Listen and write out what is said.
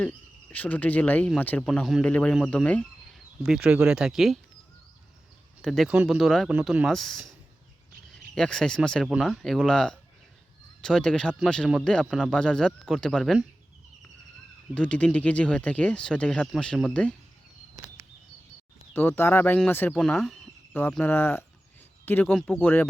66টি জেলায় মাছের পোনা হোম ডেলিভারির মাধ্যমে বিক্রয় করে থাকি। তো দেখুন বন্ধুরা, নতুন মাছ, এক সাইজ মাছের পোনা, এগুলা 6 থেকে 7 মাসের মধ্যে আপনারা বাজারজাত করতে পারবেন। 2টি 3টি কেজি হয়ে থাকে 6 থেকে 7 মাসের মধ্যে। তো তারা ব্যাং মাছের পোনা, তো আপনারা কীরকম পুকুরে।